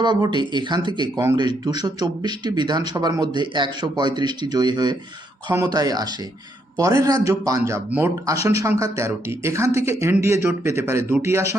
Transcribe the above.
ভোটে এখান থেকে কংগ্রেস 224টি বিধানসভার মধ্যে 135টি জয়ী হয়ে ক্ষমতায় আসে। পরের রাজ্য পাঞ্জাব, মোট আসন সংখ্যা 13টি। এখান থেকে এনডিএ জোট পেতে পারে 2টি আসন।